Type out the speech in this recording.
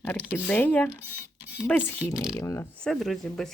Орхідея без хімії у нас. Все, друзі, без.